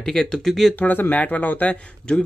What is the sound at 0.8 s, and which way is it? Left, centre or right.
Speech, left.